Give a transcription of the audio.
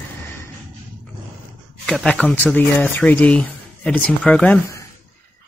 Go back onto the 3D editing program.